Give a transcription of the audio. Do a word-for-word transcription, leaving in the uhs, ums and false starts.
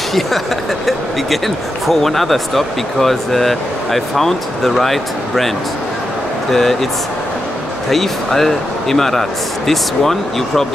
Here again for one other stop because uh, I found the right brand. Uh, it's Taif Al Emarat. This one you probably